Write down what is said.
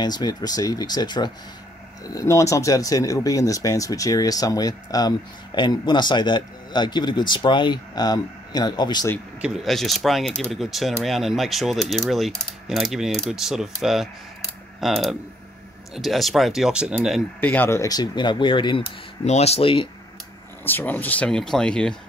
Transmit, receive, etc. 9 times out of 10, it'll be in this band switch area somewhere. And when I say that, give it a good spray. You know, obviously, give it, as you're spraying it, give it a good turn around and make sure that you're really, you know, giving it a good sort of a spray of Deoxit and being able to actually, you know, wear it in nicely. That's right, I'm just having a play here.